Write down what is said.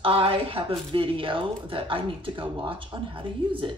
I have a video that I need to go watch on how to use it.